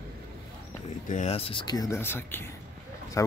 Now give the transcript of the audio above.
Direita é essa, esquerda é essa aqui. Sabe